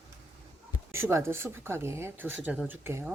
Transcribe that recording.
슈가도 수북하게 두 수저 넣어줄게요.